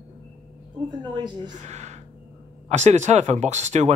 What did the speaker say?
All the noises. I see the telephone box is still